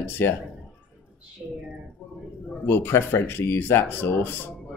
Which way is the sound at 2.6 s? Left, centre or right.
Left.